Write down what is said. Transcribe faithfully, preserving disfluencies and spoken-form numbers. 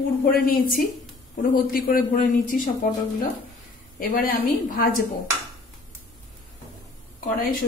পুর ভরে নিয়েছি, পুরো ভর্তি করে ভরে নিয়েছি সব পটলগুলো। এবারে আমি ভাজবো। কড়াই।